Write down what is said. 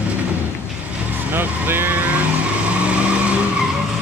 Smoke clears.